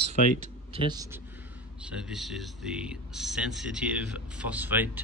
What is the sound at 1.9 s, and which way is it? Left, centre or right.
A man's voice, centre.